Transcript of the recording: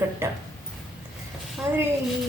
ಕಟ್ಟ. ಆದರೆ ಈ.